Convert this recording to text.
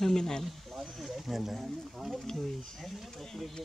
មានអែន មានដែរ។ ជួយ។